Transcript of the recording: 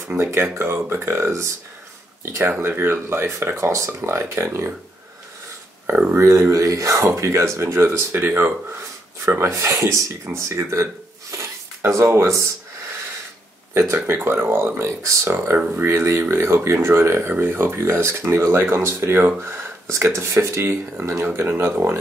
From the get-go, because you can't live your life in a constant lie, can you? I really, really hope you guys have enjoyed this video. From my face, you can see that, as always, it took me quite a while to make, so I really, really hope you enjoyed it. I really hope you guys can leave a like on this video. Let's get to 50, and then you'll get another one.